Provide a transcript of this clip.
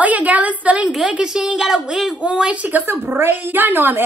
Oh, your girl is feeling good because she ain't got a wig on. She got some braids. Y'all know I'm